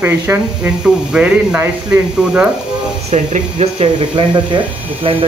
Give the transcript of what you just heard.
Patient into very nicely into the centric. Just recline the chair, recline the